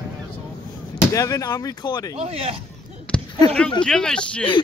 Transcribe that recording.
Devin, I'm recording. Oh yeah. I don't give a shit.